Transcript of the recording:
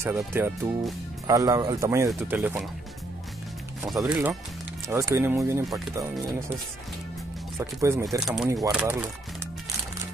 Se adapte al tamaño de tu teléfono. Vamos a abrirlo. La verdad es que viene muy bien empaquetado. Miren, eso es, aquí puedes meter jamón y guardarlo.